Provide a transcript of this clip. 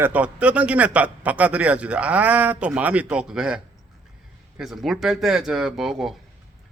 또 뜨던 김에 또 바꿔드려야지. 아, 또 마음이 또 그거 해. 그래서 물 뺄 때 저 뭐고.